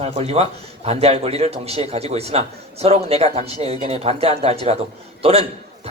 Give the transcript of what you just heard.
권리와 반대할 권리를 동시에 가지고 있으나 서로 내가 당신의 의견에 반대한다 할지라도 또는